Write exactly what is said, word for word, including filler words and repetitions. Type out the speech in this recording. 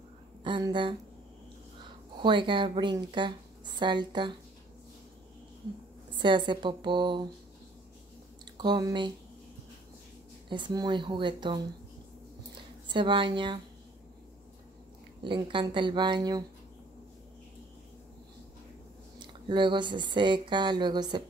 Anda, juega, brinca, salta, se hace popó, come, es muy juguetón, se baña, le encanta el baño, luego se seca, luego se